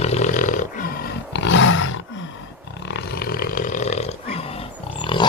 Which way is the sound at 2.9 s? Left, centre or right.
Left.